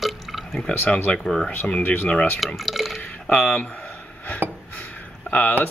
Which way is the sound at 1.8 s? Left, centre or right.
Left.